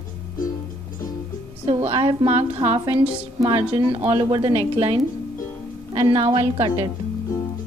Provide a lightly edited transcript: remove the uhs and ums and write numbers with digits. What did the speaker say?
So I have marked half inch margin all over the neckline, and now I'll cut it.